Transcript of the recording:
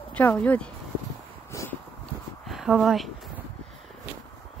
Ćao ljudi. Ovaj.